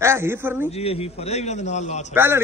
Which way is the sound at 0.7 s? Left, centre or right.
Left.